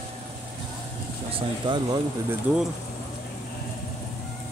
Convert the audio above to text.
Aqui é um sanitário logo, bebedouro.